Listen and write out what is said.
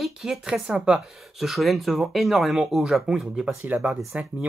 Qui est très sympa. Ce shonen se vend énormément au Japon, ils ont dépassé la barre des 5 millions.